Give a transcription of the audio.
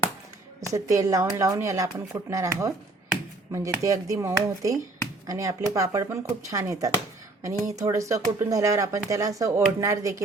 असं तेल लावून लावून याला आपण कुटणार आहोत, म्हणजे ते अगदी मऊ होते आणि आपले पापड पण खूप छान येतात. आणि थोडंसं कुटून झाल्यावर आपण त्याला असं ओढणार देखील.